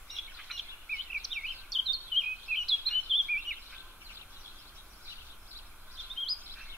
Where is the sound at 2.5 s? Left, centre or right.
Centre.